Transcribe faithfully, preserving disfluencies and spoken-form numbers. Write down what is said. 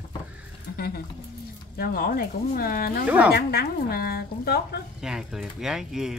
Rau ngổ này cũng nó hơi đắng đắng nhưng mà cũng tốt đó. Trai cười đẹp gái ghê.